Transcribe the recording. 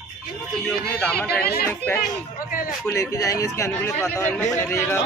तो ये हो गई धामन rat snake pet, इसको लेके जाएंगे, इसके अनुकूलित वातावरण में बने रहिएगा।